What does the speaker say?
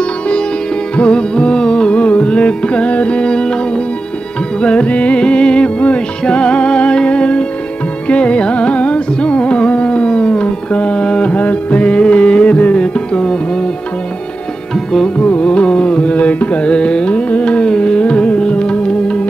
कबूल कर लो गरीब शायर के आंसुओं का हक़ीर तोहफ़ा कबूल कर लो।